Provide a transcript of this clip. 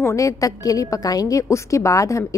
होने तक के लिए पकाएंगे। उसके बाद हम